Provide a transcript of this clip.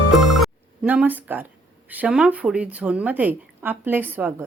नमस्कार, शमा फूडी झोनमध्ये आपले स्वागत.